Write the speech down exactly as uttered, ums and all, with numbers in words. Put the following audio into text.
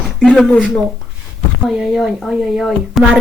Ile można? Ojojoj, ojojoj.